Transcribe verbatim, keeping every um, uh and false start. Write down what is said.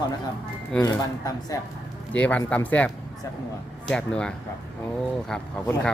นะครับ เออ วันตำแซ่บ เจวันตำแซบ แซ่บนัว แซบนัว ครับ โอ้ครับ ขอบคุณครับ